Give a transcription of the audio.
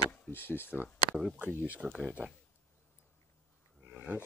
Естественно. Рыбка есть какая-то. Так.